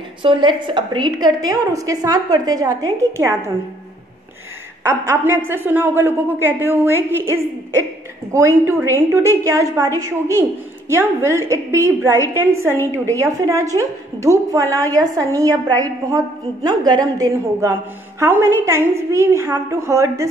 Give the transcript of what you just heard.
So let's अब read करते हैं और उसके साथ पढ़ते जाते हैं कि क्या था। अब आपने अक्सर सुना होगा लोगों को कहते हुए कि is it going to rain today, क्या आज बारिश होगी, या will it be bright and sunny today, या फिर आज धूप वाला या सनी या ब्राइट बहुत ना गर्म दिन होगा। How many times we have to heard this.